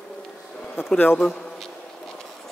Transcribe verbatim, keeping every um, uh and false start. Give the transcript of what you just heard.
I put the elbow.